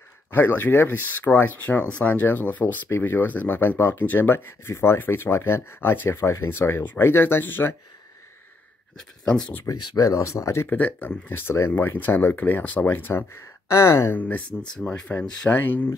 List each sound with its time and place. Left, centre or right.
0.3 s speech: left
9.7 s speech: left
10.7 s speech: left
14.1 s speech: left
14.6 s speech: centre